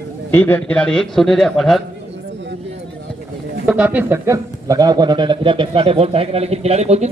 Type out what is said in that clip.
Team rain खिलाड़ी 1-0 रे बढ़त। तो काफी संघर्ष लगा हुआ उन्होंने लखीराम बेसरा बॉल चाहेगा, लेकिन खिलाड़ी मौजूद।